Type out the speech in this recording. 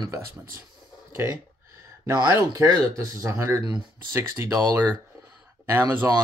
Investments. Okay. Now, I don't care that this is $160 Amazon.